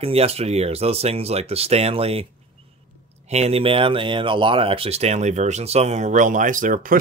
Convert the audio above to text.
In yesteryears, those things like the Stanley Handyman and a lot of actually Stanley versions. Some of them were real nice. They were push.